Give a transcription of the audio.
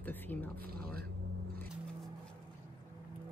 The female flower.